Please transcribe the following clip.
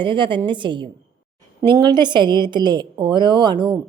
തന്നെ ചെയ്യും. നിങ്ങളുടെ ശരീരത്തിലെ ഓരോ അണുവും.